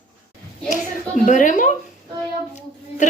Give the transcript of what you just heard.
Если кто-то Беремо то я буду.